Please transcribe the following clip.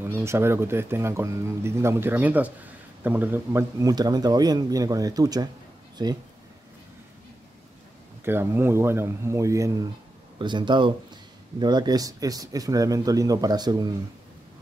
Un llavero que ustedes tengan con distintas multiherramientas. Esta multiherramienta va bien, viene con el estuche, ¿sí? Queda muy bueno, muy bien presentado. De verdad que es un elemento lindo para hacer un.